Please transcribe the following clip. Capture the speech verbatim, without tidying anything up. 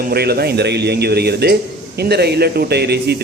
முறையில் தான் இந்த ரயில் இயங்கி வருகிறது. இந்த ரயிலில் two tier A C.